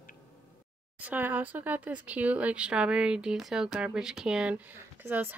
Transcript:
So I also got this cute like strawberry detail garbage can because I was